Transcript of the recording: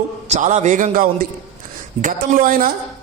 చాలా వేగంగా ఉంది. గతంలో ఆయన